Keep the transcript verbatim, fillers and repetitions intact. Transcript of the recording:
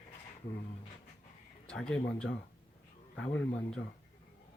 음, 자기 먼저, 남을 먼저.